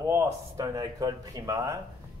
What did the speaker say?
Si c'est un alcool primaire.